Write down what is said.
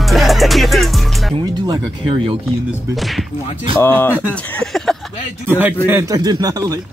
Can we do like a karaoke in this bitch? You want to? Black Panther did not like.